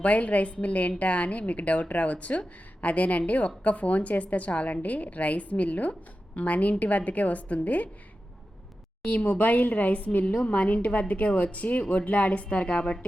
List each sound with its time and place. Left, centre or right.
0.0 s a woman's voice: left
9.0 s a woman's voice: left